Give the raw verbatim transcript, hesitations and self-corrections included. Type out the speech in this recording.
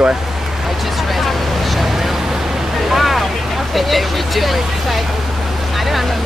I just read on Michelle Mountain Oh, okay. that they were doing. I don't know.